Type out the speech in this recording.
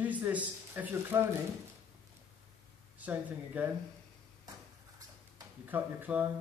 Use this if you're cloning, same thing again. You cut your clone.